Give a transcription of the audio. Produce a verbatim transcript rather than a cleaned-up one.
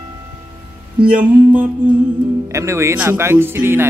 Nhắm mắt. Em lưu ý là cái xê đê này.